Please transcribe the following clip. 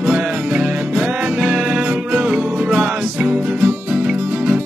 Kwene kenem rurasu.